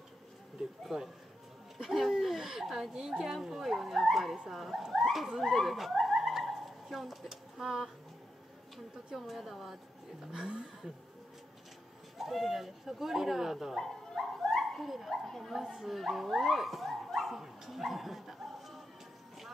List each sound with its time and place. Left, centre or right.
1.8 s laughter: centre
2.7 s speech: centre
5.4 s a sound: centre
9.1 s speech: centre
10.3 s speech: centre
12.2 s speech: centre
13.7 s speech: centre
14.6 s speech: centre